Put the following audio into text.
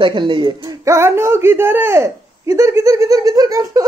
खेलने ये। कानू किधर है, किधर किधर किधर किधर कानू?